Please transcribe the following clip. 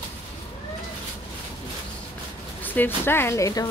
স্লিভসটা, and এটা।